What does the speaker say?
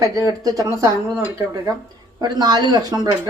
എടുത്ത് വെച്ചേക്കുന്ന സാധനങ്ങൾ നോക്കിക്കാം. ഒരു 4 കഷ്ണം ബ്രെഡ്.